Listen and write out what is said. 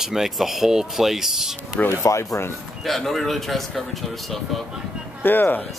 To make the whole place really vibrant. Yeah, nobody really tries to cover each other's stuff up. Yeah. Nice.